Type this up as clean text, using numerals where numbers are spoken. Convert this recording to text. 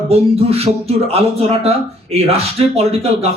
বন্ধু শত্রুর আলোচনাটা এই রাষ্ট্রের পলিটিক্যাল।